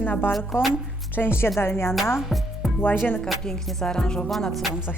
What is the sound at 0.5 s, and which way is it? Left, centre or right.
A woman's voice, left.